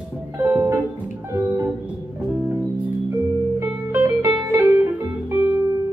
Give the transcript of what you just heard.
(no speech)